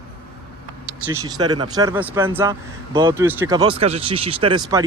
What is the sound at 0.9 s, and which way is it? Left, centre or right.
Speech, centre.